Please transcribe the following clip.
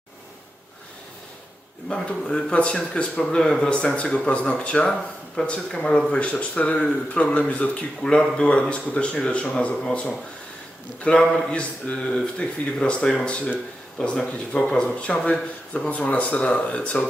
Mamy tu pacjentkę z problemem wrastającego paznokcia. Pacjentka ma lat 24, problem jest od kilku lat, była nieskutecznie leczona za pomocą klamr. Jest w tej chwili wrastający paznokieć wał paznokciowy za pomocą lasera CO2.